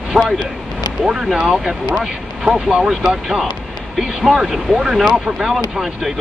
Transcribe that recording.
Friday. Order now at rushproflowers.com. Be smart and order now for Valentine's Day.